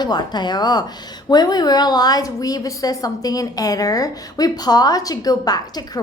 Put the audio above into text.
것 같아요. When we realize we've said something in error, we pause to go back to